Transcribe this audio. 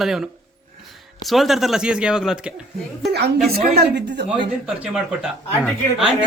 ಅವನು ಸೋಲ್ತಾ ಇರ್ತಾರಲ್ಲ CSK ಯಾವಾಗಲೂ, ಅದಕ್ಕೆ. ಹಂಗೆ ಇಸ್ಕೊಂಡಲ್ಲಿ ಬಿದ್ದಿದ್ದು. ಮೋಹಿದ್ದೀನ್ ಪರಿಚಯ ಮಾಡ್ಕೊಟ್ಟ. ಆಂಟಿ.